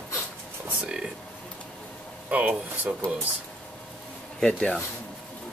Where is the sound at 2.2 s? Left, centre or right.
Right.